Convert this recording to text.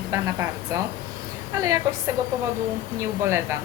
Zaniedbana bardzo, ale jakoś z tego powodu nie ubolewam.